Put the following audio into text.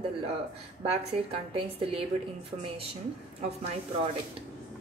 The back side contains the labeled information of my product.